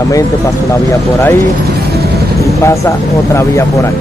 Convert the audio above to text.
Pasa una vía por ahí y pasa otra vía por aquí.